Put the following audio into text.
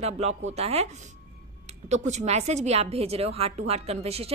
Block होता है तो कुछ मैसेज भी आप भेज रहे हो, heart to heart conversation.